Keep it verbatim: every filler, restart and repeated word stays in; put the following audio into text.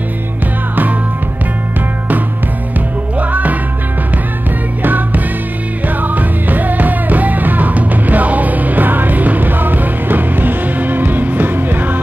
Now. What is the music I feel? Yeah. Nobody knows.